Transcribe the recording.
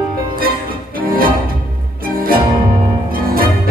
(no speech)